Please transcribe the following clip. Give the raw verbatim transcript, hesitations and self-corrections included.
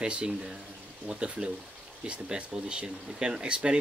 Facing the water flow is the best position. You can experiment.